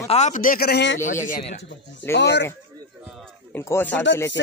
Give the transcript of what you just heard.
आप देख रहे हैं। और इनको साथ लेते।